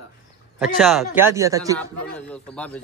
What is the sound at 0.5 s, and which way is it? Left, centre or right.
A man's voice, centre.